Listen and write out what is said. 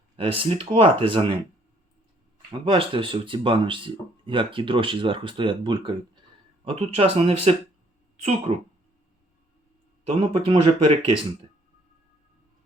Слідкувати за ним. От бачите, ось в цій баночці, як ті дрожжі зверху стоять, булькають. А тут часно не всип цукру, то воно потім може перекиснути.